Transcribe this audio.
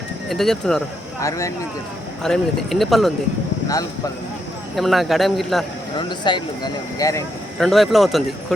ఎంత చెప్తున్నారు? 68. 68. ఎన్ని పళ్ళు ఉంది? నాలుగు పళ్ళు. ఏమన్నా గడెం గిట్లా? రెండు సైడ్లు గ్యారెంటీ. రెండు వైపులా అవుతుంది.